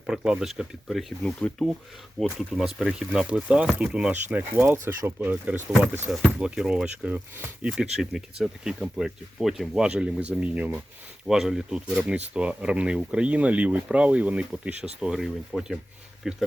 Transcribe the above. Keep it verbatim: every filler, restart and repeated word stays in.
Прокладочка під перехідну плиту. От тут у нас перехідна плита, тут у нас шнек-вал, це щоб е, користуватися блокіровочкою, і підшипники. Це такий комплектик. Потім важелі ми замінюємо. Важелі тут виробництва Ромни Україна, лівий, правий, вони по тисяча сто гривень. Потім півтора.